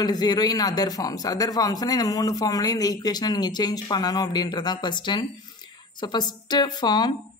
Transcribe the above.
0 in other forms. Other ஃபார்ம்ஸ்னால் இந்த மூணு ஃபார்ம்லேயும் இந்த ஈக்குவேஷனை நீங்கள் சேஞ்ச் பண்ணணும் அப்படின்றதான் question. So first form.